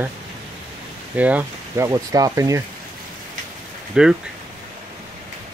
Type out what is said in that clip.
Yeah, is that what's stopping you? Duke?